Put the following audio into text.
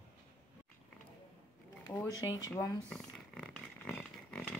Ô, gente, vamos.